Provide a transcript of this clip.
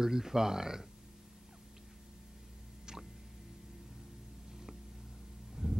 35.